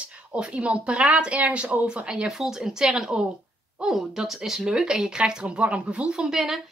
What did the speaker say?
Of iemand praat ergens over en jij voelt intern, oh, dat is leuk. En je krijgt er een warm gevoel van binnen.